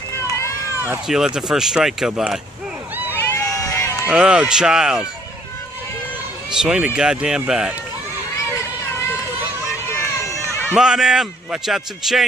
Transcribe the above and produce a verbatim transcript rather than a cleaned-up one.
After you let the first strike go by. Oh, child. Swing the goddamn bat. Come on, Em. Watch out to the chain.